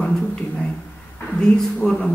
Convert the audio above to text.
159. These four numbers.